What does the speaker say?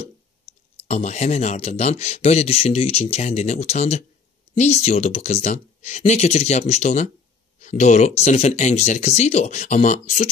Ama hemen ardından böyle düşündüğü için kendine utandı. Ne istiyordu bu kızdan? Ne kötülük yapmıştı ona? Doğru, sınıfın en güzel kızıydı o ama suç